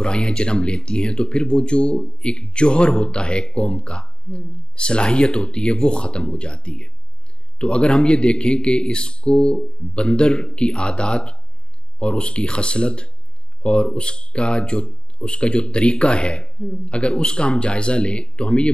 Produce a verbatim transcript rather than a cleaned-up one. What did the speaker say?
बुराइयां जन्म लेती हैं तो फिर वो जो एक जौहर होता है कौम का, सलाहियत होती है, वो ख़त्म हो जाती है। तो अगर हम ये देखें कि इसको बंदर की आदत और उसकी खसलत और उसका जो उसका जो तरीका है, अगर उसका हम जायज़ा लें तो हमें ये।